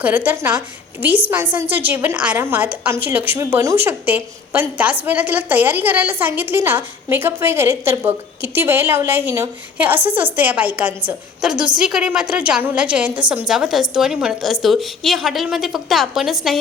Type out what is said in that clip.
खरं तर ना 20 माणसांचं जेवण आरामात आमची लक्ष्मी बनवू शकते, पण त्याच वेळेला तिला तयारी करायला सांगितली ना मेकअप वगैरे, तर बघ किती वेळ लावला आहे हिनं. हे असंच असतं या बायकांचं. तर दुसरीकडे मात्र जानूला जयंत समजावत असतो आणि म्हणत असतो की हॉटेलमध्ये फक्त आपणच नाही.